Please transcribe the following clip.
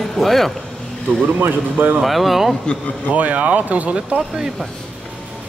Aí, ó. Toguro manja dos bailão. Bailão. Royal, tem uns rolê top aí, pai.